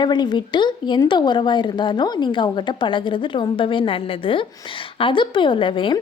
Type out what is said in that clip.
இடைவெளி விட்டு எந்த உறவாக இருந்தாலும் நீங்கள் அவங்ககிட்ட பழகுறது ரொம்பவே நல்லது. அது போலவே.